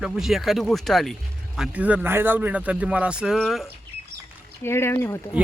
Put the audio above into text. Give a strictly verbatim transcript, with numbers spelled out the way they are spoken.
आपल्यापाशी एखादी गोष्ट आली आणि ती जर नाही दावली ना, तर ती मला असं येड्यावणी होतं.